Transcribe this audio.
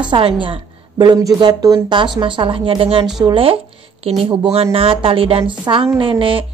Pasalnya, belum juga tuntas masalahnya dengan Sule, kini hubungan Nathalie dan sang nenek